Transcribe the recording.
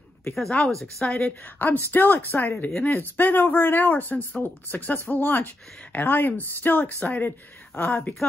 Because I was excited. I'm still excited. And it's been over an hour since the successful launch, and I am still excited because